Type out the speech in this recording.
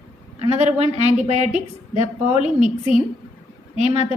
Another one antibiotics, the polymyxin. Name of the